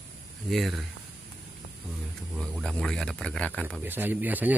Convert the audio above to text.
Anjir. Udah mulai ada pergerakan pemirsa. Biasanya.